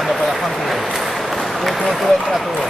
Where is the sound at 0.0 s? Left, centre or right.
Centre.